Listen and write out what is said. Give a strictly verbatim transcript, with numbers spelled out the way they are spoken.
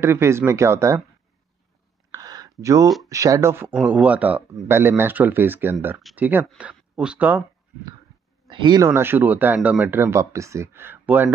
Phase में क्या होता है, जो शेड ऑफ हुआ था पहले मेंस्ट्रुअल फेज के अंदर, ठीक है, उसका हील होना शुरू होता है एंडोमेट्रियम वापस से। वो।